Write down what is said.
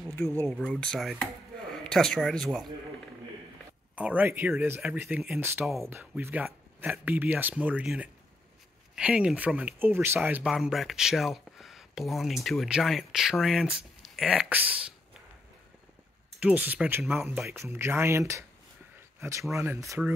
We'll do a little roadside test ride as well. All right, here it is, everything installed. We've got that BBS motor unit hanging from an oversized bottom bracket shell belonging to a Giant TranceX dual suspension mountain bike from Giant. That's running through.